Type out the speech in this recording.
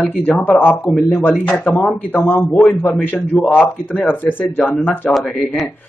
की, जहां पर आपको मिलने वाली है तमाम की तमाम वो इंफॉर्मेशन जो आप कितने अरसे से जानना चाह रहे हैं।